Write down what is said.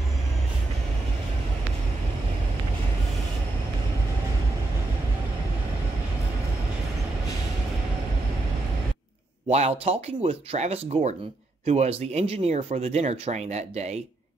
While talking with Travis Gordon, who was the engineer for the dinner train that day,